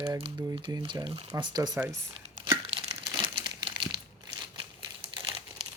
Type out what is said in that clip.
1 2 3 4 5টা সাইজ।